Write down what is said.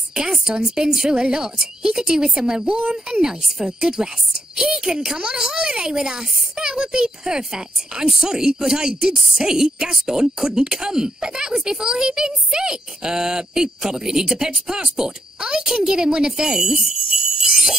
Gaston's been through a lot. He could do with somewhere warm and nice for a good rest. He can come on holiday with us. That would be perfect. I'm sorry, but I did say Gaston couldn't come. But that was before he'd been sick. He probably needs a pet's passport. I can give him one of those.